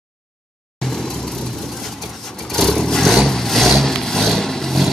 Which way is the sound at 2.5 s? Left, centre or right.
Centre.